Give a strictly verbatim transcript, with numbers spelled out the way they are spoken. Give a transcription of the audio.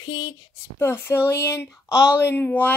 P Pavilion All-in-One.